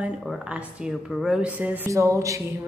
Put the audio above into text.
Or osteoporosis. Years old, she